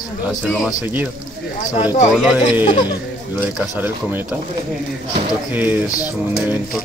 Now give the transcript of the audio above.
Hacerlo más seguido, sobre todo lo de cazar el cometa. Siento que es un evento.